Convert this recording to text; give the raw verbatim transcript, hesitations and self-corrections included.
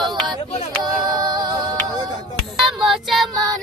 Wapi yo? Motema.